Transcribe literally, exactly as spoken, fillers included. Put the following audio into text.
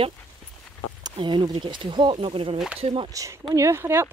Uh, nobody gets too hot, I'm not going to run about too much. Come on you, hurry up.